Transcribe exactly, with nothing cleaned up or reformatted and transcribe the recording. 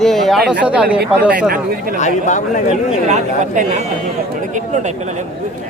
ఏడొస్తుంది? అది పది వస్తుంది. అవి బాగున్నాయి కానీ. గిట్లు ఉంటాయి పిల్లలు.